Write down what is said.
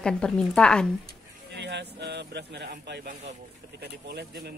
Permintaan. Ciri khas beras merah ampai Bangka, Bu. Ketika dipoles dia memang.